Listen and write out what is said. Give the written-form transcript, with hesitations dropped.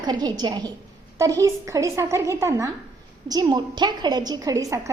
घ्यायची आहे. तर ही खडीसाखर घेताना जी मोठ्या खड्याची खडीसाखर.